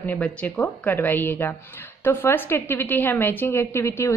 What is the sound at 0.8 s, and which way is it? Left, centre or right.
A woman's voice, left.